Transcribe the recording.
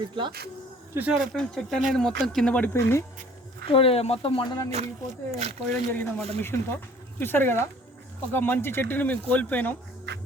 ఇట్లా చూసారా ఫ్రెండ్స్, చెట్టు అనేది మొత్తం కింద పడిపోయింది. మొత్తం మండలాన్ని ఇరిగిపోతే కోయడం జరిగింది అనమాట మిషన్తో. చూసారు కదా, ఒక మంచి చెట్టుని మేము కోల్పోయినాం.